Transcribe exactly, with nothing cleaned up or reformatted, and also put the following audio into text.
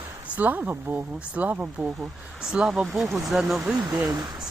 Слава Богу, слава Богу, слава Богу за новий день.